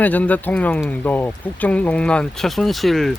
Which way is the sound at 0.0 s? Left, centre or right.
Centre.